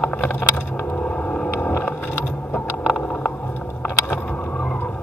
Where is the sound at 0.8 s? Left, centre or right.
Left.